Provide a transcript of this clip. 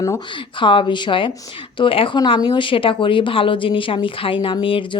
খাওয়া বিষয়ে। তো এখন আমিও সেটা করি, ভালো জিনিস আমি খাই না মেয়ের জন্য।